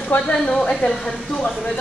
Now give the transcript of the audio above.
לרקוד לנו את אלחנטורה.